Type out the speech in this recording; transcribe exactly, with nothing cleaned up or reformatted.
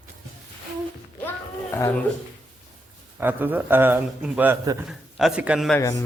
આ તો આ બસ આ સિકન મેગન.